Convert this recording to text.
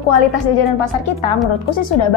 Kualitas jajanan pasar kita menurutku sih sudah